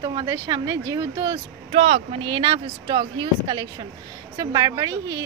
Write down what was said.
তোমাদের সামনে, যেহেতু স্টক মানে enough stock, huge collection. So Burberry.